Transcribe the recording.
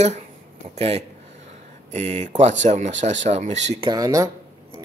Ok? E qua c'è una salsa messicana.